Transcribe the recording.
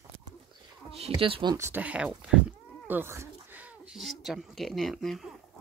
She just wants to help. Ugh. She's just getting out now.